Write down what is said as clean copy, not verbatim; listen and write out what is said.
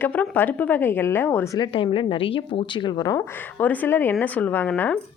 அதுக்கப்புறம் பருப்பு வகைகளில் ஒரு சில டைமில் நிறைய பூச்சிகள் வரும். ஒரு சிலர் என்ன சொல்லுவாங்கன்னா,